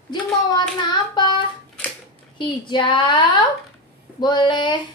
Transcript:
Jum mau warna apa? Hijau? Boleh.